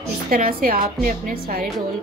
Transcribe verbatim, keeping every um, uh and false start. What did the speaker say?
इस तरह से आपने अपने सारे रोल।